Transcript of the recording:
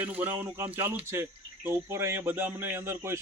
એનું બનાવવાનું કામ ચાલુ જ છે. તો ઉપર અહીંયા બદામની અંદર કોઈ.